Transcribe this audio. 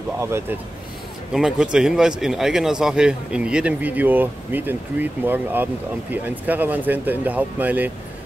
Überarbeitet. Nochmal ein kurzer Hinweis in eigener Sache, in jedem Video Meet and Greet morgen Abend am P1 Caravan Center in der Hauptmeile.